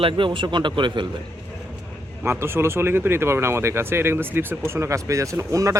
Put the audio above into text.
লাগবে অবশ্যই কন্ট্যাক্ট করে ফেলবেন। মাত্র 1600 হলে কিন্তু নিতে পারবেন আমাদের কাছে। এটা কিন্তু স্লিপসের পোষণের কাজ পেয়ে যাচ্ছেন। ওড়নাটা।